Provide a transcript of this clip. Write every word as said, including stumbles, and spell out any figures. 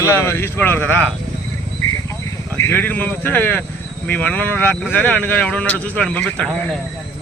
East Godavari కదా, ఆ జేడీని పంపిస్తే మీ మండలంలో డాక్టర్ కానీ ఆయన కానీ ఎవడున్నాడో చూసి వాడిని పంపిస్తాడు.